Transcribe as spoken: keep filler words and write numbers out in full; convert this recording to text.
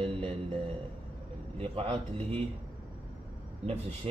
الايقاعات اللي هي نفس الشيء.